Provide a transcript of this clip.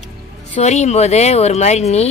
சொரியும் போது ஒரு மாதிரி.